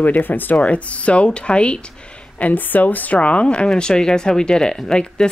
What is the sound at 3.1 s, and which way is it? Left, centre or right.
Speech, left.